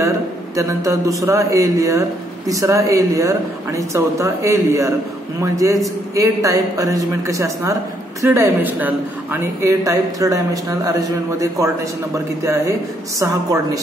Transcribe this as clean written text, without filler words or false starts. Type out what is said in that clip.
त्यानंतर दुसरा ए लेअर, तिसरा ए लेअर आणि चौथा ए लेअर. म्हणजेच ए टाईप अरेंजमेंट कशी असणार? Three dimensional. आणि ए type three dimensional अरेंजमेंटमध्ये coordination number किती आहे? 6 कोऑर्डिनेशन.